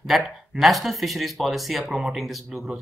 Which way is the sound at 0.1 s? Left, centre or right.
Centre.